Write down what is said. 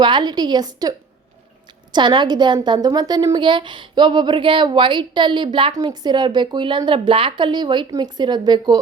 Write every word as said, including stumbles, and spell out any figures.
Quality ಎಷ್ಟು ಚೆನ್ನಾಗಿದೆ ಅಂತಂದು. ಮತ್ತು ನಿಮಗೆ ಒಬ್ಬೊಬ್ಬರಿಗೆ ವೈಟಲ್ಲಿ ಬ್ಲ್ಯಾಕ್ ಮಿಕ್ಸ್ ಇರೋದು ಬೇಕು, ಇಲ್ಲಾಂದರೆ ಬ್ಲ್ಯಾಕಲ್ಲಿ ವೈಟ್ ಮಿಕ್ಸ್ ಇರೋದು ಬೇಕು.